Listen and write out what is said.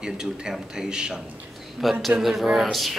into temptation, but deliver us